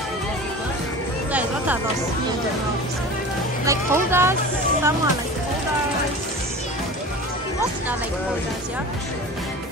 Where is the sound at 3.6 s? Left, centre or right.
Centre.